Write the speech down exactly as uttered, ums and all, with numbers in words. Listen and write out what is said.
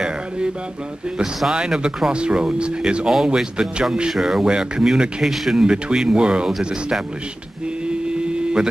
The sign of the crossroads is always the juncture where communication between worlds is established, where the